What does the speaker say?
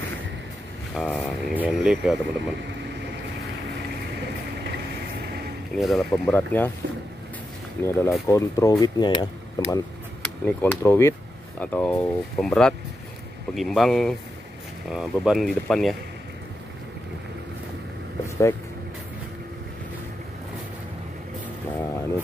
Nah, ini main lift ya teman-teman. Ini adalah pemberatnya. Ini adalah counterweightnya ya teman. Ini counterweight atau pemberat pengimbang beban di depan ya. Cek. Nah, ini.